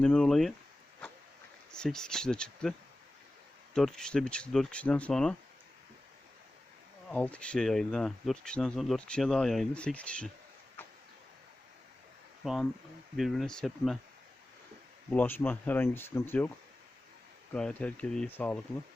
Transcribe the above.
Demir olayı 8 kişide çıktı. 4 kişide bir çıktı. 4 kişiden sonra 6 kişiye yayıldı. Ha. 4 kişiden sonra 4 kişiye daha yayıldı. 8 kişi. Şu an birbirine sepme, bulaşma herhangi bir sıkıntı yok. Gayet herkes iyi, sağlıklı.